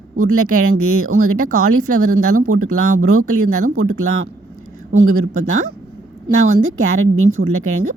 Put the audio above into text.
உருளைக்கிழங்கு, உங்கள்கிட்ட காலிஃப்ளவர் இருந்தாலும் போட்டுக்கலாம், ப்ரோக்கலி இருந்தாலும் போட்டுக்கலாம், உங்கள் விருப்பம் தான். நான் வந்து கேரட், பீன்ஸ், உருளைக்கிழங்கு.